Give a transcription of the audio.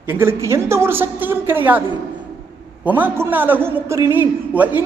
எங்களுக்கு எந்த ஒரு சக்தியும் கிடையாது. வமா குன்னா லஹு முக்ரினீன். வ.